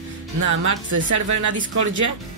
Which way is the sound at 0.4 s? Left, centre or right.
Right.